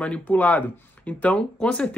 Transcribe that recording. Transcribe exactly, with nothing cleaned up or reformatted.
Manipulado. Então, com certeza,